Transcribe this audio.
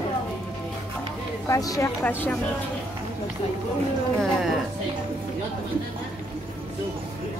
Pas cher, pas cher du tout.